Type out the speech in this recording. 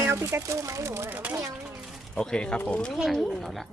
เอาปิกาจูไหมหนูอะ ไม่เอาไม่เอา โอเคครับผม แค่นี้ เอาละ